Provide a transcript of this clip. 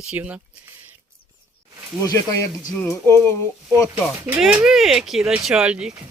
Чівна. Ложи так, як о, отак. Диви, який начальник.